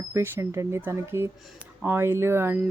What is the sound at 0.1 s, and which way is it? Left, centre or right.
Speech, right.